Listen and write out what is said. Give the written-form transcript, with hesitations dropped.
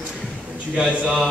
Did you guys